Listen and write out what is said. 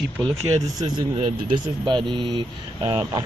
People, look here. This is by the.